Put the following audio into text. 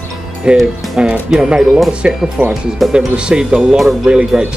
Have made a lot of sacrifices, but they've received a lot of really great